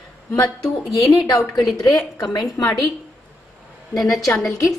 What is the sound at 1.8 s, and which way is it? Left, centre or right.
Speech, left.